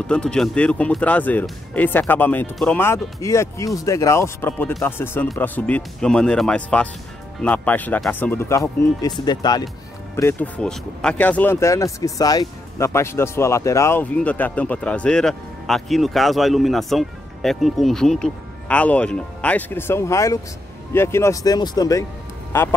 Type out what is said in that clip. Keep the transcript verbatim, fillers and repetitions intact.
Tanto dianteiro como traseiro. Esse acabamento cromado e aqui os degraus para poder estar acessando para subir de uma maneira mais fácil na parte da caçamba do carro, com esse detalhe preto fosco. Aqui as lanternas que saem da parte da sua lateral, vindo até a tampa traseira. Aqui no caso a iluminação é com conjunto halógeno. A inscrição Hilux, e aqui nós temos também a